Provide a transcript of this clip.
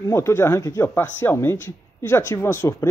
Motor de arranque aqui, ó, parcialmente, e já tive uma surpresa.